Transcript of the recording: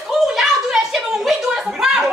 Cool, y'all do that shit, but when we do it, it's a problem.